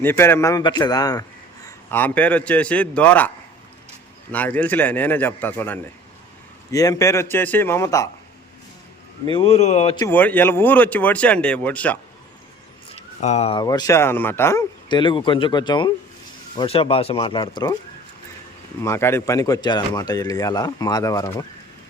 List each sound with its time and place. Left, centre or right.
0.0 s a man's voice: centre
9.2 s speech: left
10.1 s speech: centre
13.0 s speech: left
18.8 s speech: centre